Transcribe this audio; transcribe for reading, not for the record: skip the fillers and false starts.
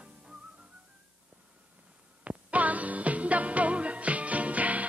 Wonderful.